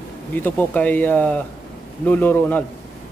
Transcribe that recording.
Dito po kay Lolo Ronald.